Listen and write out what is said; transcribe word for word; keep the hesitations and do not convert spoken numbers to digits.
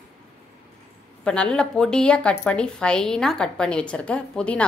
இப்போ நல்ல பொடியாக கட் பண்ணி ஃபைனாக கட் பண்ணி வச்சுருக்கேன் புதினா.